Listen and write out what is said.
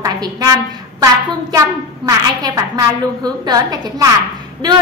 Tại Việt Nam. Và phương châm mà iCare Pharma luôn hướng đến đó chính là đưa.